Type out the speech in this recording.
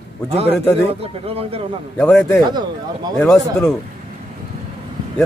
ఉద్యమం పెరుగుతుంది. ఎవరైతే నిర్వాసితులు.